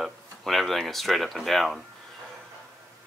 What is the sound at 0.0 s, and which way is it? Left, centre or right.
Speech, centre.